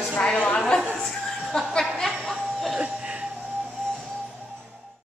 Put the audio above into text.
Right along with what's going on right now.